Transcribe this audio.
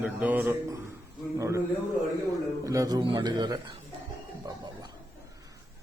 Door ನೋಡಿ, ಎಲ್ಲ room ಮಾಡಿದ್ದಾರೆ. ಬಾ ಬಾ ಬಾ.